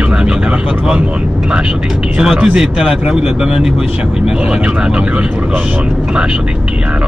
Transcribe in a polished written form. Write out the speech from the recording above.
Milyen lerakat van. Szóval a tüzéptelepre úgy lehet bemenni, hogy sehogy, mert Haladjon át a körforgalmon, második kijárat.